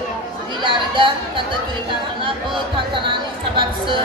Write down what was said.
Uylarida katta to'y tantana. Bu tantananing sababchisi.